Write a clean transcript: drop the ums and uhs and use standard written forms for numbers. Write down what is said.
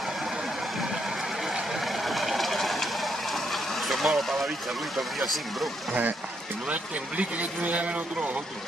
Eso es malo para la vista, Luis, todo el día así, bro. Que no es temblique que tiene ya en el otro ojo, tú.